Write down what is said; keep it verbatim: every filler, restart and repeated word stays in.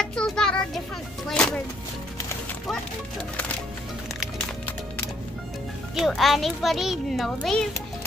Pretzels that are different flavors. What is this? Do anybody know these?